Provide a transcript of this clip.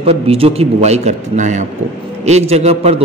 पर बीजों की बुवाई करना है आपको। एक जगह पर।